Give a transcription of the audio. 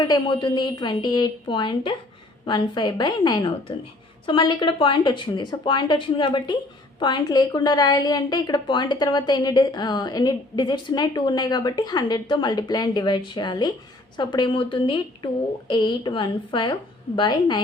ఏమవుతుంది? 28.15 by 9 అవుతుంది. So మళ్ళీ ఇక్కడ పాయింట్ వచ్చింది. సో పాయింట్ వచ్చింది కాబట్టి పాయింట్ లేకుండా రాయాలి అంటే ఇక్కడ పాయింట్ తర్వాత ఎన్ని డిజిట్స్ ఉన్నాయి? టూ ఉన్నాయి కాబట్టి 100తో multiply and divide చేయాలి. సో అప్పుడు ఏమవుతుంది? 2815 by 9.